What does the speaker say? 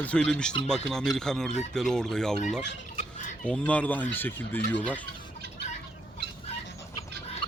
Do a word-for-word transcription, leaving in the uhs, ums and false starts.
Söylemiştim, bakın Amerikan ördekleri orada yavrular. Onlar da aynı şekilde yiyorlar.